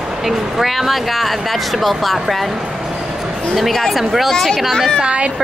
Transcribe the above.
And Grandma got a vegetable flatbread. And then we got some grilled chicken on the side for